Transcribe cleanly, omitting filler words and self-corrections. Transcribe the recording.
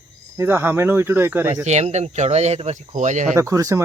નહીં તો સામેનું ઈટડું એ કરે. પછી એમ તેમ ચડવા જાય તો પછી ખોવા જાય. હા, તો ખુરશીમાં.